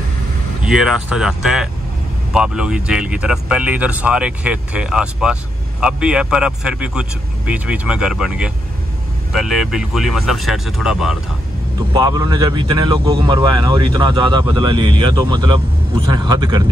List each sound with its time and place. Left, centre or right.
0.6 s speech: centre
11.9 s speech: centre